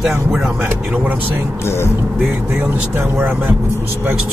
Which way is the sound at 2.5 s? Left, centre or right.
Right.